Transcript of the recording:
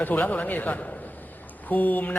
ถูกแล้วถูกแล้วนี่เดี๋ยวก่อน ภูมิ